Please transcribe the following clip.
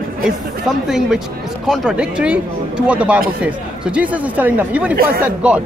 Is something which is contradictory to what the Bible says. So Jesus is telling them, even if I said God,